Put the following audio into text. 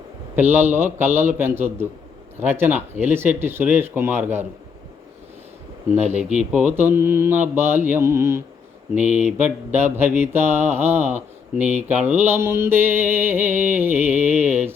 పిల్లల్లో కళ్ళలు పెంచొద్దు. రచన ఎలిశెట్టి సురేష్ కుమార్ గారు. నలిగిపోతున్న బాల్యం నీ బిడ్డ భవిత నీ కళ్ళ ముందే.